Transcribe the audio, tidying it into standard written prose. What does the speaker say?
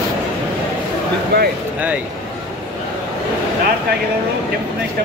ಬಾಯ್. Hi. Dark ಆಗಿರೋರು ಕೆಂಪನ್ನ ಇಷ್ಟ.